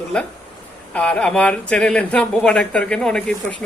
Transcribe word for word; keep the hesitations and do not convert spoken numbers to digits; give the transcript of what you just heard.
আর আমার চ্যানেলের নাম বোবা ডাক্তার কেন, অনেকেই প্রশ্ন।